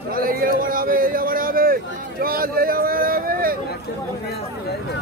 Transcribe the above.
এই ওভারে হবে, এই ওভারে হবে, চল এই ওভারে হবে।